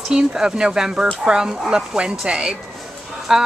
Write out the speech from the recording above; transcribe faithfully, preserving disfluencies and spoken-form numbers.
Of November from La Puente. Uh,